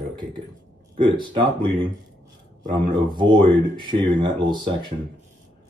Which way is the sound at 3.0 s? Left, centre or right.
Centre.